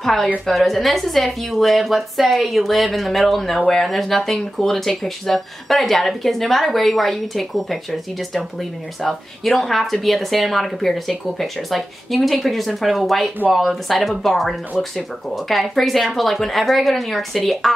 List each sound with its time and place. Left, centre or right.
0.0 s a woman's voice: centre